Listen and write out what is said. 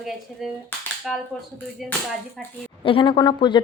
গেছিল কাল পরশু 2 দিন বাজি ফাটিয়ে। এখানে কোনো পুজো।